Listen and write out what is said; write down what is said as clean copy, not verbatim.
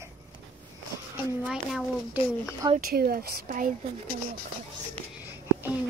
And right now we're doing part 2 of Spies of the Locust. And